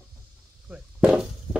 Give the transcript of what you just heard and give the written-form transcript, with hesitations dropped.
Good.